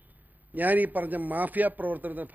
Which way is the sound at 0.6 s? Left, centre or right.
Right.